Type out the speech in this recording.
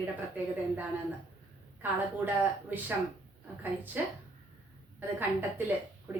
പ്രത്യേകത എന്താണെന്ന്. കാളകൂട വിഷം കഴിച്ച് അത് കണ്ടത്തിൽ കൂടി.